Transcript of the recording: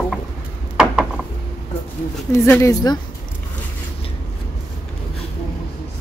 Не залезть, да?